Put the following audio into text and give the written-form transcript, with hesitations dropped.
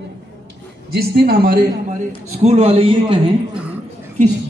जिस दिन हमारे स्कूल वाले ये कहें कि।